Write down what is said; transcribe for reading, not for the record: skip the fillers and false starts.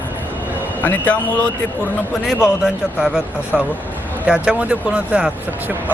आणि त्यामुळं ते पूर्णपणे बौद्धांच्या ताब्यात असावं, त्याच्यामध्ये कोणाचा हस्तक्षेप.